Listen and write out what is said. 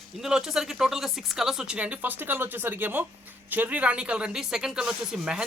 ఇందులో వచ్చేసరికి టోటల్గా 6 కలర్స్ వచ్చినాయండి. ఫస్ట్ కలర్ వచ్చేసరికి ఏమో చెర్రీ రాణి కలర్ అండి. సెకండ్ కలర్ వచ్చేసి మెహందీ.